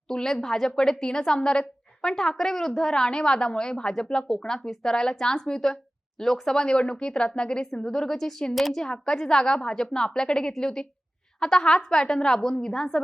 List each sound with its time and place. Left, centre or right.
0.1 s a woman's voice: centre